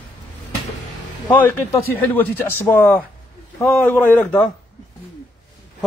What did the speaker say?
هاي قطتي حلوتي تاع الصباح، هاي وراي راكده.